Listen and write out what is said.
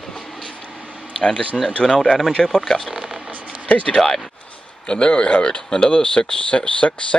And listen to an old Adam and Joe podcast. Tasty time. And there we have it, another successful.